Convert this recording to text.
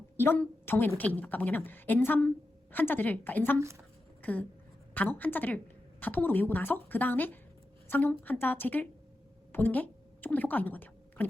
이런 경우에는 오케이입니다. 그러니까 뭐냐면 N3 한자들을, 그러니까 N3 그 단어 한자들을 다 통으로 외우고 나서 그 다음에 상용 한자 책을 보는 게 조금 더 효과가 있는 것 같아요. 그러니까.